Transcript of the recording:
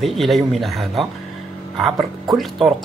إلى يومنا هذا عبر كل الطرق.